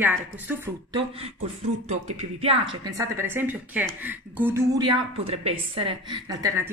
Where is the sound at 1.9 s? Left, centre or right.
Centre.